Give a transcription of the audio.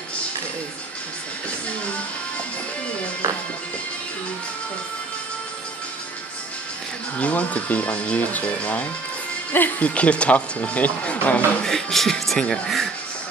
It is. You want to be on YouTube, right? You keep talking to me. I'm shooting it.